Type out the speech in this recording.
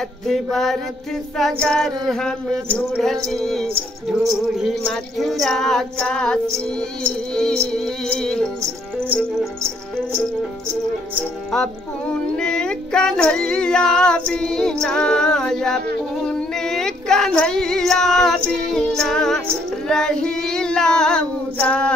Birth सगर हम ढूंढली ढूंढी मथुरा काशी। अपने कन्हैया बिना, अपने कन्हैया बिना रहीला उदास।